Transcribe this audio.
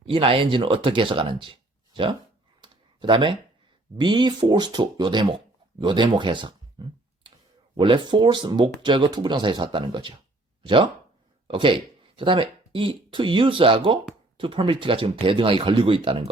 In ing는 어떻게 해석하는지. 그죠? 그 다음에 be forced to, 요 대목 해석. 원래 force 목적어 to 부정사에서 왔다는 거죠. 그죠? 오케이. 그 다음에 이 to use하고 to permit가 지금 대등하게 걸리고 있다는 거.